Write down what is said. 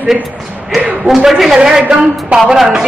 ऊपर से लग रहा है एकदम पावर आना।